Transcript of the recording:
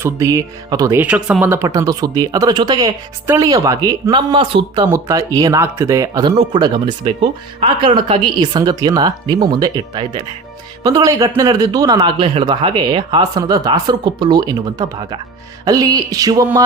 ಸುದ್ದಿ ಅಥವಾ ದೇಶಕ್ಕೆ ಸಂಬಂಧಪಟ್ಟಂಥ ಸುದ್ದಿ, ಅದರ ಜೊತೆಗೆ ಸ್ಥಳೀಯವಾಗಿ ನಮ್ಮ ಸುತ್ತಮುತ್ತ ಏನಾಗ್ತಿದೆ ಅದನ್ನು ಕೂಡ ಗಮನಿಸಬೇಕು. ಆ ಕಾರಣಕ್ಕಾಗಿ ಈ ಸಂಗತಿಯನ್ನ ನಿಮ್ಮ ಮುಂದೆ ಇಡ್ತಾ ಇದ್ದೇನೆ. ಬಂಧುಗಳೇ, ಈ ಘಟನೆ ನಡೆದಿದ್ದು ನಾನು ಆಗಲೇ ಹೇಳಿದ ಹಾಗೆ ಹಾಸನದ ದಾಸರಕೊಪ್ಪಲು ಎನ್ನುವಂಥ ಭಾಗ. ಅಲ್ಲಿ ಶಿವಮ್ಮ